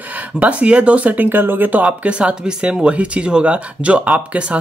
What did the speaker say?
बस ये दो सेटिंग कर लोगे तो आपके साथ भी सेम वही चीज होगा जो आपके साथ।